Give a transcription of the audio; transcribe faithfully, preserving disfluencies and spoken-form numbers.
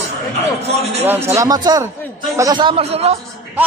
Yan, salamat, sir. Taga Samar, sir, no?